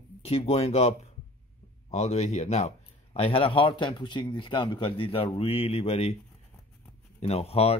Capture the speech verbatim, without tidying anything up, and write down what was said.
Keep going up all the way here. Now, I had a hard time pushing this down because these are really very, you know, hard.